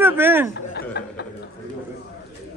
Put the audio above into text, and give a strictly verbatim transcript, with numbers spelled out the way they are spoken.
Have been.